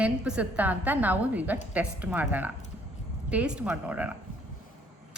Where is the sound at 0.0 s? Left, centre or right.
Centre.